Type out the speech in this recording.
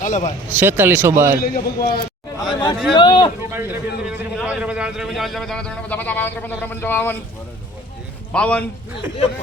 4612. 52.